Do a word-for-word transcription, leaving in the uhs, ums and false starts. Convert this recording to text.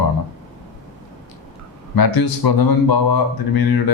ആണ്. മാത്യൂസ് പ്രഥമൻ ബാവ തിരുമേനിയുടെ.